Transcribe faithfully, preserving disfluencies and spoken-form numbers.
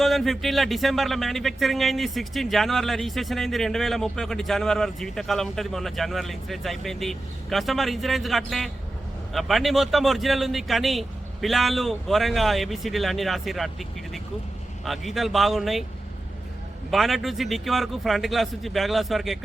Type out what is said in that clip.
Thousand ఫిఫ్టీన్లో డిసెంబర్లో manufacturing అయింది. సిక్స్టీన్ జనవరిలో రిజిస్ట్రేషన్ అయింది. రెండు వేల ముప్పై ఒకటి జనవరి వరకు జీవితకాలం ఉంటుంది. మొన్న జనవరిలో ఇన్సూరెన్స్ అయిపోయింది. కస్టమర్ ఇన్సూరెన్స్ కట్టలే. ఆ బండి మొత్తం ఒరిజినల్ ఉంది, కానీ పిల్లలు ఘోరంగా ఏబిసిడీలు అన్ని రాసి అటు దిక్కు ఇటు దిక్కు. ఆ గీతలు బాగున్నాయి. బానట్ నుంచి డిక్కి వరకు, ఫ్రంట్ గ్లాస్ నుంచి బ్యాక్ గ్లాస్ వరకు ఎక్కడ.